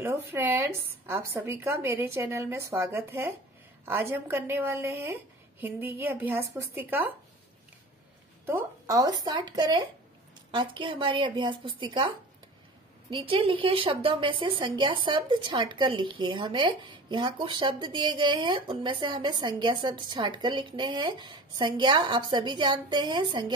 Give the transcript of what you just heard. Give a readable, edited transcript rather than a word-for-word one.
Hello friends, आप सभी का मेरे चैनल में स्वागत है। आज हम करने वाले हैं हिंदी की अभ्यास पुस्तिका। तो आओ स्टार्ट करें आज की हमारी अभ्यास पुस्तिका। नीचे लिखे शब्दों में से संज्ञा शब्द छांट कर लिखिए। हमें यहाँ कुछ शब्द दिए गए हैं, उनमें से हमें संज्ञा शब्द छांट कर लिखने हैं। संज्ञा आप सभी जानते हैं, संज्ञा।